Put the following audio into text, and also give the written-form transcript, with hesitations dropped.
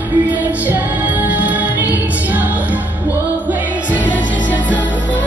热着地球，我会记得这些。